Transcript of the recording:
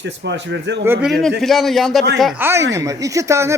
Siparişi vereceğiz. Onlar gelecek. Öbürünün planı yanda bir tane aynı mı? İki tane.